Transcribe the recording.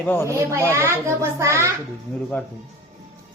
ए बया, ग बसा. व्हिडिओ काढतो.